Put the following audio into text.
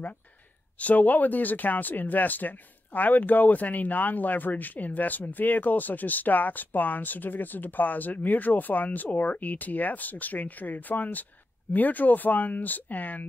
So what would these accounts invest in? I would go with any non-leveraged investment vehicle such as stocks, bonds, certificates of deposit, mutual funds, or ETFs, exchange-traded funds. Mutual funds and